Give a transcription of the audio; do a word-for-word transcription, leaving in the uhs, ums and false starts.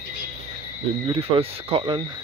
The beautiful Scotland.